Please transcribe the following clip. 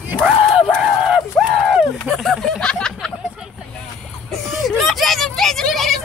Go chase him, chase him, chase him!